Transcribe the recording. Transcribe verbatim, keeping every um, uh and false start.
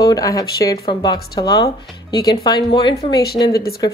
Code I have shared from Boxed Halal. You can find more information in the description.